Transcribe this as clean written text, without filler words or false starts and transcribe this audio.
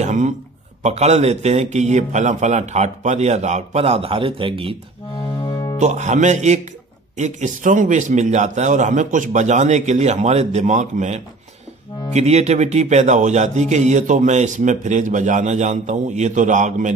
हम पकड़ लेते हैं कि ये फला फला ठाट पर या राग पर आधारित है गीत, तो हमें एक स्ट्रॉन्ग बेस मिल जाता है और हमें कुछ बजाने के लिए हमारे दिमाग में क्रिएटिविटी पैदा हो जाती है कि ये तो मैं इसमें फ्रेज बजाना जानता हूँ, ये तो राग में।